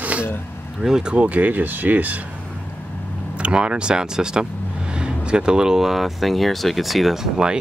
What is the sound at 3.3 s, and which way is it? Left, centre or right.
Speech, right.